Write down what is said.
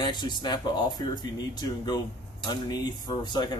Actually snap it off here if you need to and go underneath for a second.